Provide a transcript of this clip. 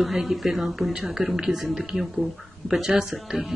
है ये पैगाम पहुंचाकर उनकी ज़िंदगियों को बचा सकते हैं।